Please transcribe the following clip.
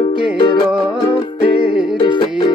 के र फेरि।